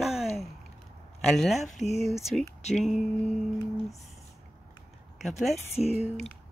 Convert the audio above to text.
I love you. Sweet dreams. God bless you.